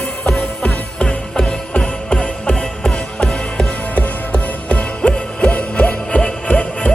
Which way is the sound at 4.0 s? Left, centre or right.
Left.